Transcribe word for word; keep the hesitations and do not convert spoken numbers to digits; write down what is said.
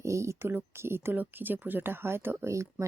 এই ইতুলক্ষ্মী ইতুলক্ষ্মী যে পুজোটা হয়, তো এই।